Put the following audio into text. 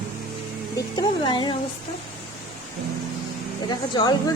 দেখতে পাবে বাইরের অবস্থা। দেখো জলগুলো।